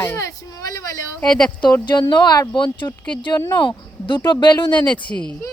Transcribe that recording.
এই দেখ, তোর জন্য আর বোন চুটকির জন্য দুটো বেলুন এনেছি।